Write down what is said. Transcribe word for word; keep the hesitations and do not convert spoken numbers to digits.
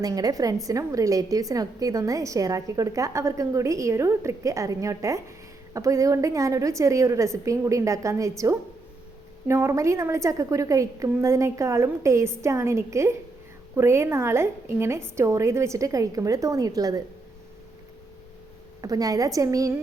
നിങ്ങളുടെ ഫ്രണ്ട്സിനും റിലേറ്റീവ്സിനും ഒക്കെ ഇതൊന്ന് ഷെയർ ആക്കി കൊടുക്കുക, അവർക്കും കൂടി ഈ ഒരു ട്രിക്ക് അറിഞ്ഞോട്ടെ. അപ്പോൾ ഇതുകൊണ്ട് ഞാനൊരു ചെറിയൊരു റെസിപ്പിയും കൂടി ഉണ്ടാക്കാമെന്ന് വെച്ചു. നോർമലി നമ്മൾ ചക്കക്കുരു കഴിക്കുന്നതിനേക്കാളും ടേസ്റ്റാണ് എനിക്ക് കുറേ നാൾ ഇങ്ങനെ സ്റ്റോർ ചെയ്ത് വെച്ചിട്ട് കഴിക്കുമ്പോൾ തോന്നിയിട്ടുള്ളത്. അപ്പോൾ ഞാനിതാ ചെമ്മീൻ.